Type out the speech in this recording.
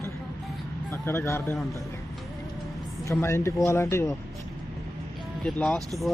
అక్కడ గార్డెన్ ఉంటుంది. ఇంకా మా ఇంటికి పోవాలంటే ఇగో ఇంక లాస్ట్.